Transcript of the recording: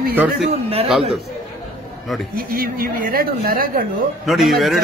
ತೋರಿಸಿ, ಕಾಲ್ ತೋರಿಸಿ ನೋಡಿ. ಇವೆರಡು ನರಗಳು ನೋಡಿ, ಇವೆರಡು.